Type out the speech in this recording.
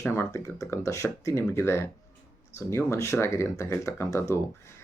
ಮಾಡ್ತಕ್ಕಂಥ ಶಕ್ತಿ ನಿಮಗಿದೆ. ಸೊ ನೀವು ಮನುಷ್ಯರಾಗಿರಿ ಅಂತ ಹೇಳ್ತಕ್ಕಂಥದ್ದು.